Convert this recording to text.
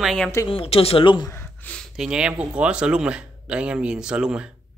Anh em thích chơi sờ lung thì nhà em cũng có sờ lung này. Đây anh em nhìn sờ lung này.